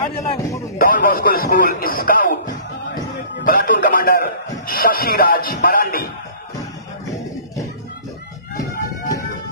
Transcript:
Don Bosco school scout platoon commander Shashi Raj Marandi.